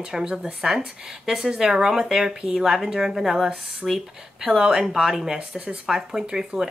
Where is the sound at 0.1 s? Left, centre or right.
Centre.